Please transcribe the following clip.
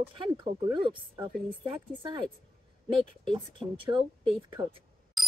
Chemical groups of insecticides make its control difficult.